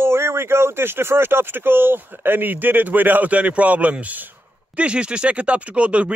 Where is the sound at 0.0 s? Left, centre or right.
Right.